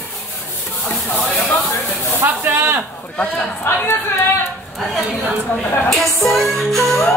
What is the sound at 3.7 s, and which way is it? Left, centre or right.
Speech, left.